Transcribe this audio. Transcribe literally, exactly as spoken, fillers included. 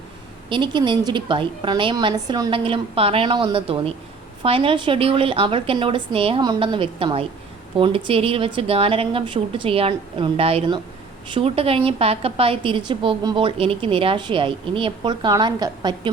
എനിക്ക് നെഞ്ചിടിപ്പായി. പ്രണയം മനസ്സിലുണ്ടെങ്കിലും പറയണോ എന്ന് തോന്നി. ഫൈനൽ ഷെഡ്യൂളിൽ അവൾക്കെന്നോട് സ്നേഹമുണ്ടെന്ന് വ്യക്തമായി. പോണ്ടിച്ചേരിയിൽ വെച്ച് ഗാനരംഗം ഷൂട്ട് ചെയ്യാനുണ്ടായിരുന്നു. ഷൂട്ട് കഴിഞ്ഞ് പാക്കപ്പായി തിരിച്ചു പോകുമ്പോൾ എനിക്ക് നിരാശയായി. ഇനിയെപ്പോൾ കാണാൻ പറ്റും.